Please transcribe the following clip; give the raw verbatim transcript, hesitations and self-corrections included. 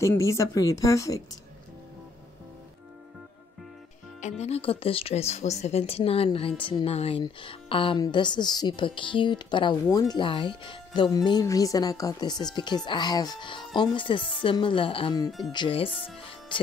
Think these are pretty perfect. And then I got this dress for seventy-nine ninety-nine. Um, this is super cute, but I won't lie, the main reason I got this is because I have almost a similar um dress to